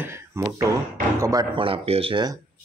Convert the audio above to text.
મોટો કબાટ પણ આપ્યો છે.